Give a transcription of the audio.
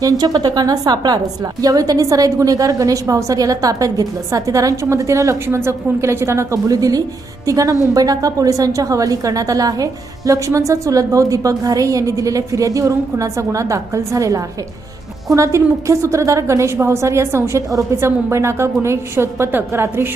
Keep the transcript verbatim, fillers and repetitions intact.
यांच्या पथकानं सापळा रचला. यावेळी त्यांनी सराईत गुन्हेगार गणेश भावसार याला ताब्यात घेतलं. साथीदारांच्या मदतीनं लक्ष्मणचा खून केल्याची त्यांना कबुली दिली. तिघांना मुंबई नाका पोलिसांच्या हवाली करण्यात आलं आहे. लक्ष्मणचा चुलत भाऊ दीपक घारे यांनी दिलेल्या फिर्यादीवरून खुनाचा गुन्हा दाखल झालेला आहे. खुनातील मुख्य सूत्रधार गणेश भावसार या संशयित आरोपीचा मुंबई नाका गुन्हे शोध पथक रात्री.